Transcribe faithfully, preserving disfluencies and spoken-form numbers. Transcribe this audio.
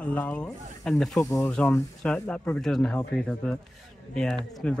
Lull, and the football's on, so that probably doesn't help either. But yeah, it's been.